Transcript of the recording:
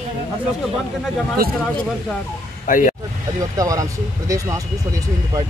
हम लोग तो बंद करना जमानत करा के बस सर। आइए। अधिवक्ता वाराणसी, प्रदेश महासचिव स्वदेशी हिंदू पार्टी।